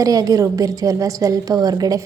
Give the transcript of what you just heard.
ಸರಿಯಾಗಿ ರುಬ್ಬಿರ್ತೀವಲ್ವ, ಸ್ವಲ್ಪ ಹೊರಗಡೆ.